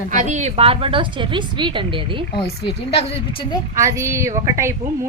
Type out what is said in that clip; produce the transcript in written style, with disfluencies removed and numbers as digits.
అది Barbados cherry sweet అండి అది. స్వీట్ ఇందాక చూపించింది. అది ఒక టైపు.